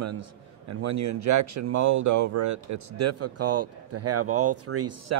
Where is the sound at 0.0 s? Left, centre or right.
Right.